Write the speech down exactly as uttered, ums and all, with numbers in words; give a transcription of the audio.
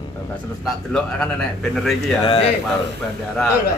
Bablas terus tak delok kan enek banner iki ya, Bener, warung bandara. Betul, Pak.